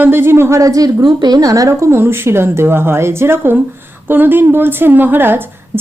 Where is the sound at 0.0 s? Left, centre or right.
Right.